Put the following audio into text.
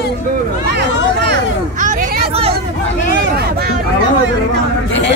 Abajo se lo van a dar.